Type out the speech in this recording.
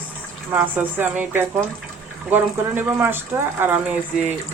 মাছ আছে, আমি এটা এখন গরম করে নেব মাছটা। আর আমি এই যে